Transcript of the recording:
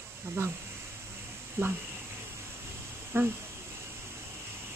Bang. Bang. Bang.